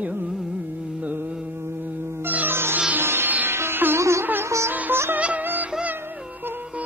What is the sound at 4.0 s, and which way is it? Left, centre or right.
Music, right.